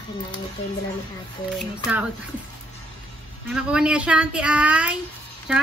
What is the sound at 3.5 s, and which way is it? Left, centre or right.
A woman's voice, centre.